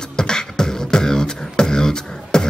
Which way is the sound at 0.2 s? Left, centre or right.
Centre.